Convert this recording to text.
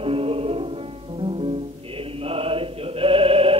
Che male.